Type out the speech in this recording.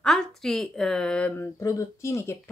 Altri prodottini che